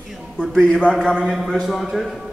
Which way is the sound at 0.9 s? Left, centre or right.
Centre.